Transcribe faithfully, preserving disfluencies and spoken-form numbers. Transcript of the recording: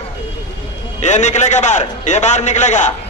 ये निकलेगा बाहर, ये बाहर निकलेगा।